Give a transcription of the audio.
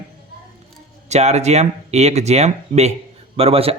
4 જેમ 1 જેમ 2, બરાબર છે.